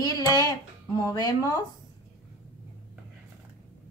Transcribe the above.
Y le movemos.